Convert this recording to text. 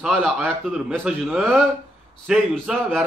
Hala ayaktadır mesajını Savers'a.